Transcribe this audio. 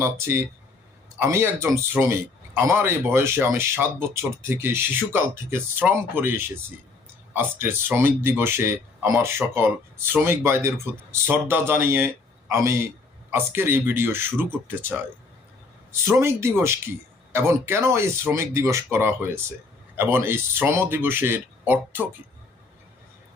জানাচ্ছি, আমি একজন শ্রমিক। আমার এই বয়সে আমি 7 বছর থেকে, শিশুকাল থেকে শ্রম করে এসেছি। আজকের শ্রমিক দিবসে আমার সকল শ্রমিক ভাইদের প্রতি শ্রদ্ধা জানিয়ে আমি আজকের এই ভিডিও শুরু করতে চাই। শ্রমিক দিবস কি এবং কেন এই শ্রমিক দিবস করা হয়েছে এবং এই শ্রম দিবসের অর্থ কি?